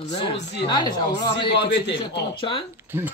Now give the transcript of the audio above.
سوزی. معلش، اوراق زی بابته. چند؟